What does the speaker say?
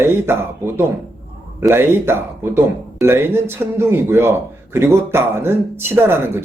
雷打不动, 雷打不动. 雷는 천둥이고요. 그리고 打는 치다라는 거죠.